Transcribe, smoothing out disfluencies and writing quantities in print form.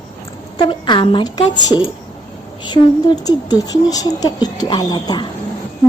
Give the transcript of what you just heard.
তবে আমার কাছে সৌন্দর্যের ডেফিনেশনটা একটু আলাদা।